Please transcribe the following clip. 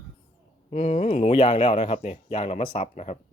หนูย่างแล้วนะครับนี่ย่างแล้วมาสับนะครับ